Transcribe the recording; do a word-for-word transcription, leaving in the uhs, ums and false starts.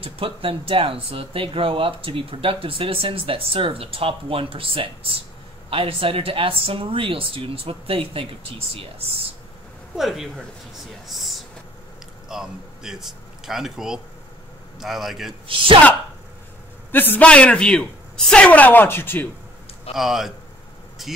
To put them down so that they grow up to be productive citizens that serve the top one percent. I decided to ask some real students what they think of T C S. What have you heard of T C S? Um, it's kinda cool. I like it. Shut up! This is my interview! Say what I want you to! Uh, T